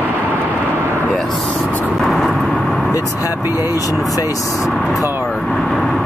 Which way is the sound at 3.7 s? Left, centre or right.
Left.